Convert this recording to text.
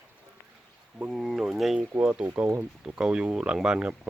เบิ่งหน่อยใหญ่กว่าตัวเก่าครับตัวเก่าอยู่หลังบ้านครับ